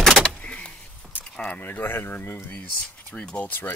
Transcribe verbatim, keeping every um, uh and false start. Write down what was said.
All right, I'm gonna go ahead and remove these three bolts right.